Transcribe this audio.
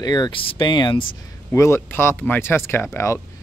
Air expands, will it pop my test cap out?